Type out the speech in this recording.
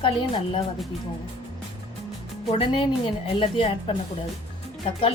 தக்காளியும் நல்லா வதக்கிக்கோங்க. உடனே நீங்கள் எல்லாத்தையும் ஆட் பண்ணக்கூடாது. தக்காளி.